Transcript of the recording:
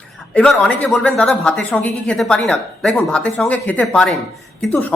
এবার অনেকে বলবেন, দাদা ভাতের সঙ্গে কি খেতে পারি না? দেখুন, ভাতের সঙ্গে খেতে পারেন, কিন্তু